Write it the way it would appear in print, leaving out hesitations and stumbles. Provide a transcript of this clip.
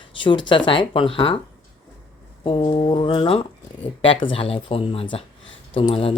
शूटचाच आहे, पण हा पूर्ण पॅक झाला आहे फोन माझा. तुम्हाला.